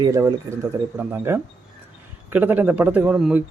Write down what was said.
லெவலுக்கு இருந்த திரைப்படம் தாங்க. கிட்டத்தட்ட இந்த படத்துக்கு ஒரு